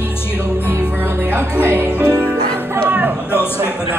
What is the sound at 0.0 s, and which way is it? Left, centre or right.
Music, left.